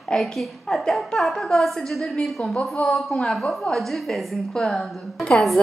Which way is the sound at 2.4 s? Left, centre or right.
Left.